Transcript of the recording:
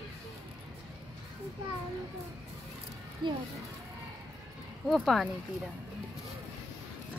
वो पानी पी रहा है।